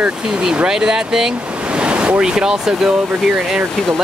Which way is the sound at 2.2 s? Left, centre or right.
Centre.